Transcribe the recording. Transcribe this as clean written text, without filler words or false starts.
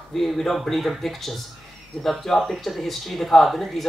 We don't believe in pictures. جداں جو picture تے ہسٹری دکھا دیندے نیں، these.